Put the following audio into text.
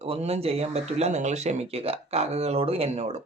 ഒന്നും ചെയ്യാൻ പറ്റില്ല. നിങ്ങൾ ക്ഷമിക്കുക, കാക്കകളോടും എന്നോടും.